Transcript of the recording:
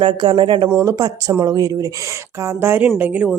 ഇതാക്കുക പറഞ്ഞാൽ 2-3 പച്ചമുളക് എരിവിന്, കാന്താരി ഉണ്ടെങ്കിൽ.